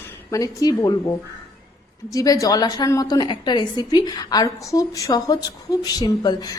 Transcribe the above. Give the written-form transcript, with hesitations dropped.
মানে কি বলবো, জিভে জল আসার মতন একটা রেসিপি, আর খুব সহজ, খুব সিম্পল।